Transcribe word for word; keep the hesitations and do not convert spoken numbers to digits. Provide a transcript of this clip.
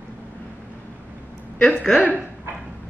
It's good.